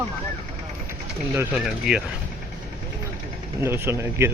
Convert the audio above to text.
1511, 1511.